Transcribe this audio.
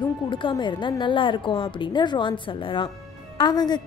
கொடுக்காம இருந்தா நல்லா இருக்கும் அப்படின்னு ரான் சொல்லுறான். அவங்க.